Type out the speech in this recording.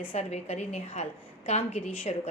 સર્વે કરીને હાલ કામગીરી શરૂ.